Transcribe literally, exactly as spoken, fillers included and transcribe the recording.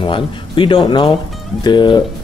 One, we don't know the.